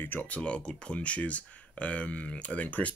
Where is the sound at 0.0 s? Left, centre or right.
Left.